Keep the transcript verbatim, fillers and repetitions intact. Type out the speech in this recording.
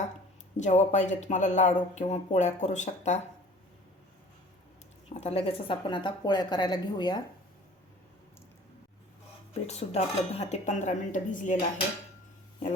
जेव्हा पाहिजे तुम्हाला लाडू किंवा पोळ्या करू शकता. आता लगेचच आपण आता पोळ्या करायला घेऊया. पीठसुद्धा आपलं दहा ते पंधरा मिनटं भिजलेलं आहे. याला.